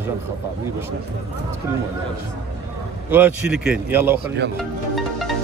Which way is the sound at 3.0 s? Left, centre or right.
Centre.